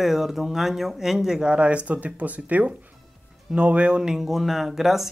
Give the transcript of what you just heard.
Alrededor de un año en llegar a estos dispositivos. No veo ninguna gracia.